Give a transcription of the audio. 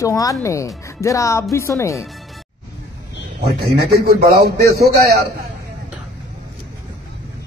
चौहान ने। जरा आप भी सुने। और कहीं ना कहीं कोई बड़ा उद्देश्य होगा यार।